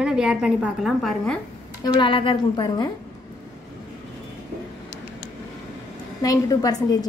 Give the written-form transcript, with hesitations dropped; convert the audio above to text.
வேர் பண்ணி பார்க்கலாம். பாருங்கள் எவ்வளோ அழகாக இருக்குன்னு பாருங்கள். 92%.